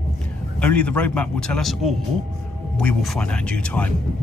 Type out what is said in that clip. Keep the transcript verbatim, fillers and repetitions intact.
Only the roadmap will tell us, or we will find out in due time.